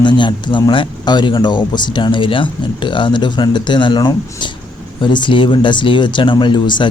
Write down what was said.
അടുത്ത് നമ്മളെ അവർ കണ്ടോ ഓപ്പോസിറ്റാണ് വരിക. എന്നിട്ട് ഫ്രണ്ടത്തെ നല്ലോണം ഒരു സ്ലീവ് ഉണ്ട്, ആ സ്ലീവ് വെച്ചാണ് നമ്മൾ ലൂസാക്കി.